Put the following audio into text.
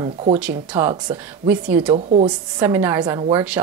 Coaching talks with you, to host seminars and workshops.